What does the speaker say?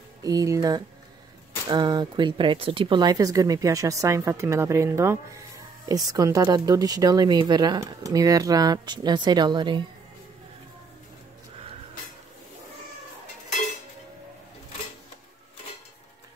Quel prezzo. Tipo Life is Good mi piace assai, infatti me la prendo. È scontata a 12 dollari, mi verrà 6 dollari.